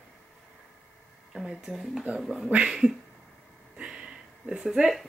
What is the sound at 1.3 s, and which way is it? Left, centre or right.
Speech, centre.